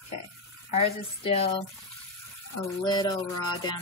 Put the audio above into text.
Okay, ours is still a little raw down.